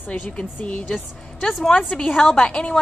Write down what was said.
As you can see, just wants to be held by anyone.